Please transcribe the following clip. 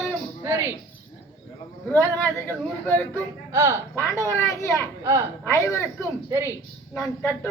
சரி. துரியோதனாதிகள் 100 பேருக்கும் பாண்டவராகிய ஐவருக்கும் சரி. நான் கற்று.